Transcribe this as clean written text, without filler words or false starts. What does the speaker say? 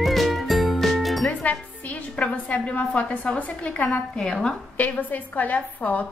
No Snapseed, pra você abrir uma foto, é só você clicar na tela e aí você escolhe a foto.